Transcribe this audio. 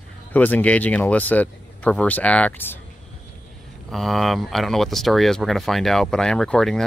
who is engaging in illicit, perverse acts. I don't know what the story is. We're going to find out, but I am recording this.